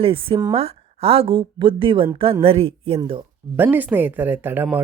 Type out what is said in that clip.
ಸಿಂಹ ಹಾಗೂ ಬುದ್ಧಿವಂತ ನರಿ ಎಂದು. ಬನ್ನಿ ಸ್ನೇಹಿತರೆ, ತಡ.